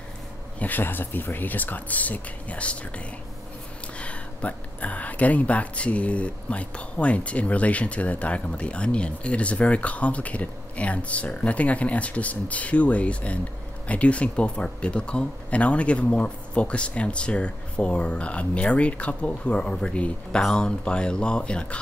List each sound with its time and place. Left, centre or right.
0.6 s speech: left
4.0 s speech: centre